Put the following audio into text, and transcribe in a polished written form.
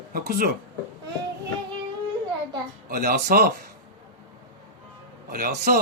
Ha kuzum. Ali Asaf. Ali Asaf.